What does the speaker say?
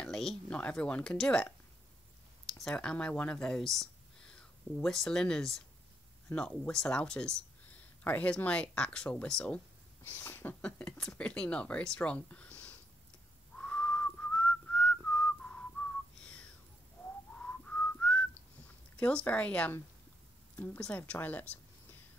Not everyone can do it. So am I one of those whistle-inners, not whistle-outers? All right, here's my actual whistle. It's really not very strong. Feels very, because I have dry lips.